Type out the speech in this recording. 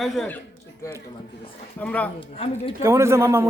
আমরা কেমন হয়েছে মামা?